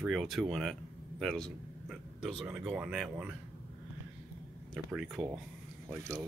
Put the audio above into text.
302 in it. Those are going to go on that one. They're pretty cool. I like those.